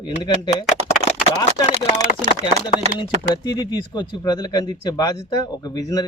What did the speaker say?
ఎందుకంటే రాష్ట్రానికి రావాల్సిన కేంద్ర నిధుల నుంచి ప్రతిదీ తీసుకొచ్చి ప్రజలకు అందించే బాధ్యత ఒక విజనరీ.